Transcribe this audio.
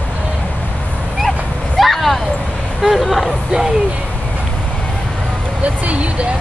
5. I was about to say. Let's see you, Dad.